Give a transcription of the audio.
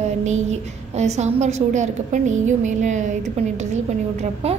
நெய், சாம்பார் சூடாக இருக்கப்போ நெய்யும் மேலே இது பண்ணி ட்ரிசில் பண்ணி விட்றப்ப.